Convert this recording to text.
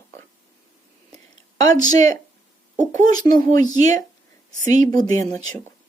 Адже у кожного є свій будиночок.